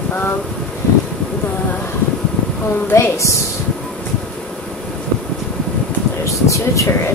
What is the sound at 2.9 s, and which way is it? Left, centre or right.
Speech, left.